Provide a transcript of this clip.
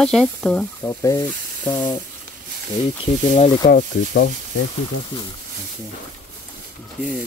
Chết tôi. Tao bé có cái khi cái lại có cứ bao bé khi có khi.